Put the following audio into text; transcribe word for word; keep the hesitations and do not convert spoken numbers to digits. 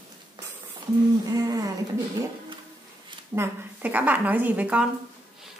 Ừ, à, lấy phấn để viết. Nào, thế các bạn nói gì với con?